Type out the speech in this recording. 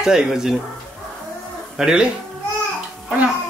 ഇഷ്ടായി കൊച്ചിന്. അടിപൊളി.